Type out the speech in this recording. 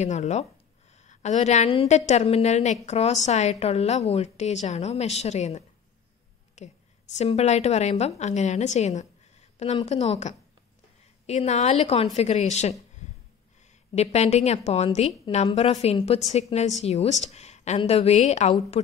ചെയ്യുന്നുള്ളോ അതോ രണ്ട് ടെർമിനലിന് അക്രോസ് ആയിട്ടുള്ള വോൾട്ടേജ് ആണോ മെഷർ ചെയ്യുന്നത്? ഓക്കെ, സിമ്പിളായിട്ട് പറയുമ്പം അങ്ങനെയാണ് ചെയ്യുന്നത്. അപ്പം നമുക്ക് നോക്കാം ഈ നാല് configuration depending upon the number of input signals used and the way output.